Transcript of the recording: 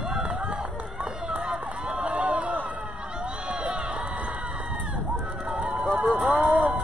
Cover home.